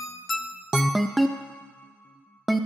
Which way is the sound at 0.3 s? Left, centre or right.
Centre.